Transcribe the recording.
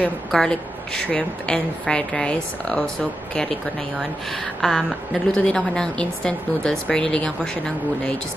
Garlic shrimp and fried rice. Also, carry ko na yon. Nagluto din ako ng instant noodles pero nilagyan ko siya ng gulay just